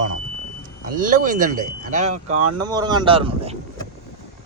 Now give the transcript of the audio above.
നല്ല കുയിന്തുണ്ട്. അതാ കാണുന്ന മുറം കണ്ടായിരുന്നൂടെ.